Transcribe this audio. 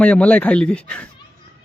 મલાઈ ખાઈ લીધી.